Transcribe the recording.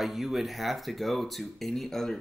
You would have to go to any other.